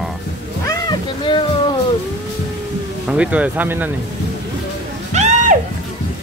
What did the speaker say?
¡Ah, qué miedo! Honguito de Sami, nani.